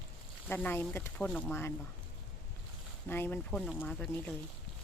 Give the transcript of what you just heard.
แล้วในมันก็จะพ่นออกมาเห็นบ่ ในมันพ่นออกมาแบบนี้เลย